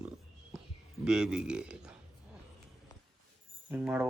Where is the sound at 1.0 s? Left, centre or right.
Centre.